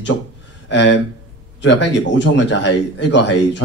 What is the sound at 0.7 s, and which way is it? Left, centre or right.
A man's voice, left.